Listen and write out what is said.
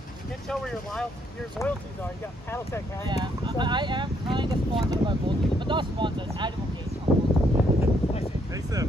You can't tell where your loyalties are. You got Paddletek hat. Yeah, I am kind of sponsored by both of them, but not sponsored, advocates on both of them. Thanks, sir.